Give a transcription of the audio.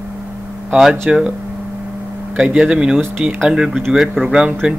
आज Quaid-e-Azam University under graduate program.